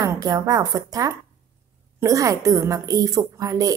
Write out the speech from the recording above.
Kéo vào Phật tháp. Nữ hải tử mặc y phục hoa lệ.